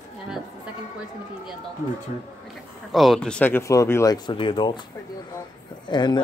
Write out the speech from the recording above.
Yeah, the second floor is going to be the adult. Return. Oh, the second floor will be like for the adults? For the adults. And